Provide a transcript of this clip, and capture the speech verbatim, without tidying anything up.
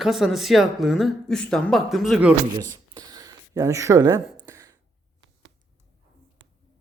Kasanın siyahlığını üstten baktığımızda görmeyeceğiz. Yani şöyle.